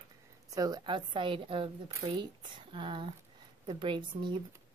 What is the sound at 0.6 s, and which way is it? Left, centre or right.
A woman's voice, centre.